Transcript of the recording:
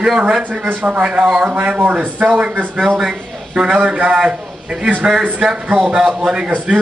We are renting this from right now. Our landlord is selling this building to another guy, and he's very skeptical about letting us do